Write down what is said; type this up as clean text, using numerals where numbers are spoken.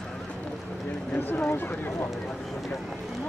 Nasıl oldu?